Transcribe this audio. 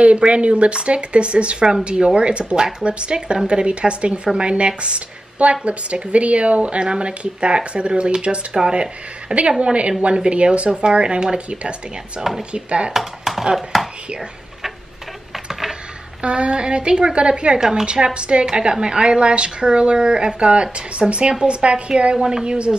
A brand new lipstick. This is from Dior. It's a black lipstick that I'm going to be testing for my next black lipstick video, and I'm going to keep that because I literally just got it. I think I've worn it in one video so far, and I want to keep testing it, so I'm going to keep that up here. And I think we're good up here. I got my chapstick, I got my eyelash curler, I've got some samples back here I want to use as